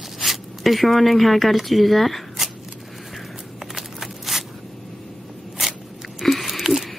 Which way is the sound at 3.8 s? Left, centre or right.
Centre.